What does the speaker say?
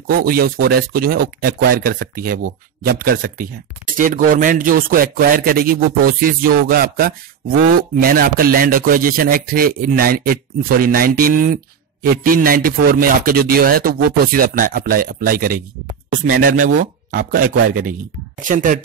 को या उस फॉरेस्ट को जो है एक्वायर कर सकती है, वो जब्त कर सकती है। स्टेट गवर्नमेंट जो उसको एक्वायर करेगी वो प्रोसेस जो होगा आपका, वो मैंने आपका land acquisition act 1894 में आपका जो दिया है, तो वो प्रोसेस अपना अप्लाई करेगी, उस मैनर में वो आपका एक्वायर करेगी। सेक्शन 30।